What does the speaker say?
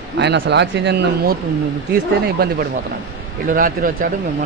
ఆయన అసలు ఆక్సిజన్ తీస్తేనే ఇబ్బంది పడిపోతున్నాడు. వీళ్ళు రాత్రి వచ్చాడు, మేము.